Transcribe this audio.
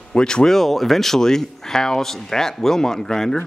Which will eventually house that Wilmont grinder.